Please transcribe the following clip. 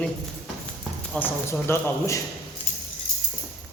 Asansörde kalmış.